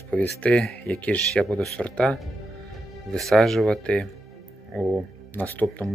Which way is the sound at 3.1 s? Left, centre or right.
Centre.